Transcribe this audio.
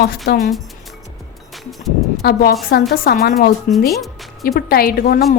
మొత్తం ఆ బాక్స్ అంతా సమానం అవుతుంది. ఇప్పుడు టైట్గా ఉన్న